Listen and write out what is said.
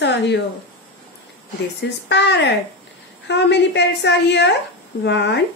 Are here. This is parrot. How many parrots are here? 1,